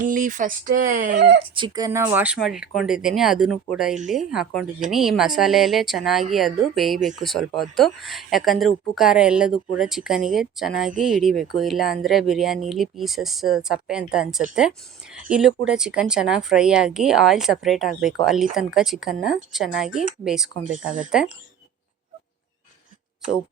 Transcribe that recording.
ಇಲ್ಲಿ ಫಸ್ಟೇ ಚಿಕನ್ನ ವಾಶ್ ಮಾಡಿ ಇಟ್ಕೊಂಡಿದ್ದೀನಿ, ಅದನ್ನು ಕೂಡ ಇಲ್ಲಿ ಹಾಕ್ಕೊಂಡಿದ್ದೀನಿ. ಈ ಮಸಾಲೆಯಲ್ಲೇ ಚೆನ್ನಾಗಿ ಅದು ಬೇಯಬೇಕು ಸ್ವಲ್ಪ ಹೊತ್ತು, ಯಾಕಂದರೆ ಉಪ್ಪು ಖಾರ ಎಲ್ಲದೂ ಕೂಡ ಚಿಕನಿಗೆ ಚೆನ್ನಾಗಿ ಹಿಡಿಬೇಕು. ಇಲ್ಲ ಅಂದರೆ ಬಿರಿಯಾನಿಲಿ ಪೀಸಸ್ ಸಪ್ಪೆ ಅಂತ ಅನಿಸುತ್ತೆ. ಇಲ್ಲೂ ಕೂಡ ಚಿಕನ್ ಚೆನ್ನಾಗಿ ಫ್ರೈ ಆಗಿ ಆಯಿಲ್ ಸಪ್ರೇಟ್ ಆಗಬೇಕು, ಅಲ್ಲಿ ತನಕ ಚಿಕನ್ನ ಚೆನ್ನಾಗಿ ಬೇಯಿಸ್ಕೊಬೇಕಾಗತ್ತೆ. ಸೊ.